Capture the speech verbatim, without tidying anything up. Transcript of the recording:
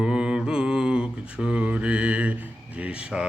পড়ুক ঝরে যে।